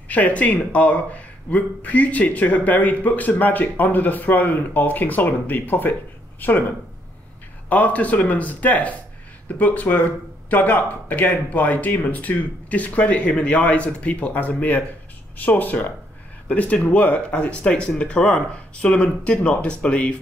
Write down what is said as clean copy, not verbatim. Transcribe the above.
Shayateen are reputed to have buried books of magic under the throne of King Solomon, the Prophet Solomon. After Solomon's death, the books were dug up again by demons to discredit him in the eyes of the people as a mere sorcerer. But this didn't work, as it states in the Quran, Solomon did not disbelieve.